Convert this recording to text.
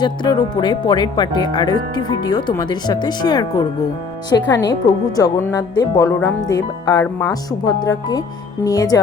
যাত্রার ওপরে পরের পার্টে আরও একটি ভিডিও তোমাদের সাথে শেয়ার করব। সেখানে প্রভু জগন্নাথ দেব, বলরাম দেব আর মা সুভদ্রাকে নিয়ে যাওয়া।